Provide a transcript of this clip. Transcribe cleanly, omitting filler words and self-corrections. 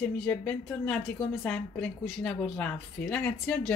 Amici e bentornati come sempre in Cucina con Raffi. Ragazzi, oggi